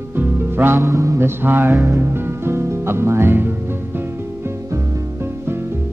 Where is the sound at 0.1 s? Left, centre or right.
Right.